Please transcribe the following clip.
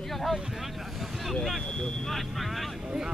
Yeah, I do.